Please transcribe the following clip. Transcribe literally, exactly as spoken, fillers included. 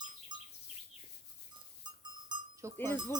Çok Deniz.